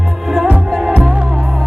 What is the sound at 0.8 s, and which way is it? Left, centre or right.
Music, right.